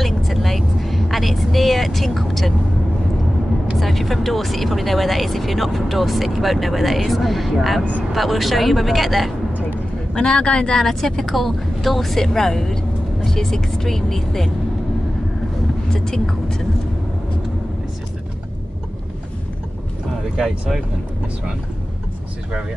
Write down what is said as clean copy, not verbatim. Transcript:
Ellington Lakes, and it's near Tincleton. So if you're from Dorset, you probably know where that is. If you're not from Dorset, you won't know where that is. But we'll show you when we get there. We're now going down a typical Dorset road, which is extremely thin, to Tincleton. This is the... Oh, the gate's open, this one. This is where we